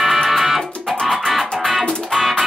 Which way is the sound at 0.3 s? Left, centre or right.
Centre.